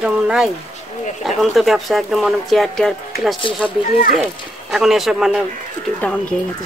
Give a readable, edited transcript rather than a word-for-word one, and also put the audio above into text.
নাই, এখন তো ব্যবসা একদম অনেক চেয়ার টেয়ার প্লাস্টিক সব বেরিয়ে গিয়ে এখন এসব মানে একটু ডাউন খেয়ে গেছে।